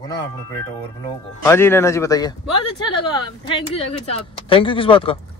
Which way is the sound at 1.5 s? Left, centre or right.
Centre.